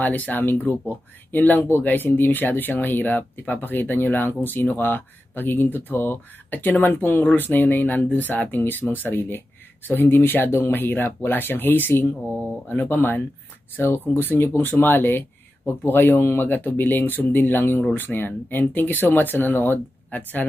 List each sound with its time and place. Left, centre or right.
0.0 s speech: left